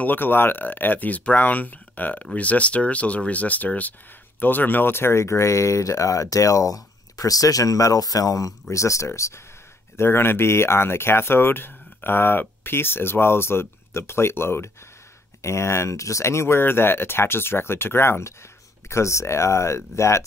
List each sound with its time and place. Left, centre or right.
0.0 s speech: left
8.6 s speech: left
9.9 s speech: left
15.4 s speech: left